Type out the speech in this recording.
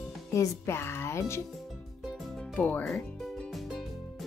His badge, 4.